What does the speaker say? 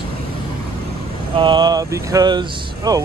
Because, oh,